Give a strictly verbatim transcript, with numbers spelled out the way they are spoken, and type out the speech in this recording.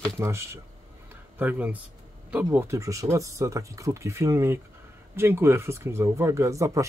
piętnaście. Tak więc to było w tej przesyłeczce, taki krótki filmik. Dziękuję wszystkim za uwagę. Zapraszam.